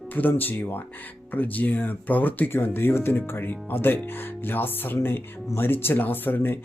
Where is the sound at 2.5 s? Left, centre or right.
Left.